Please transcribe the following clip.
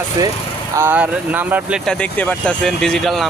আছে। আর নাম্বার প্লেটটা দেখতে পারতেছেন, ডিজিটাল।